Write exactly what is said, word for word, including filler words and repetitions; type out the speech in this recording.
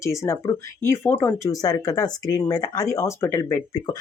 చేసినప్పుడు ఈ ఫోటోను చూశారు కదా స్క్రీన్ మీద, అది hospital bed pick.